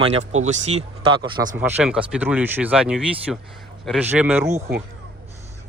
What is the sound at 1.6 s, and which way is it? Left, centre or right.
Speech, centre.